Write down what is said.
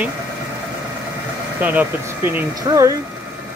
Don't know if it's spinning true.